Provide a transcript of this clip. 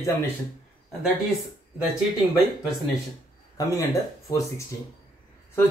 Examination, and that is the cheating by personation coming under 416. So